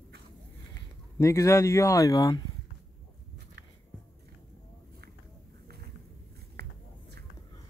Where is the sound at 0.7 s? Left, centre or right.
Left.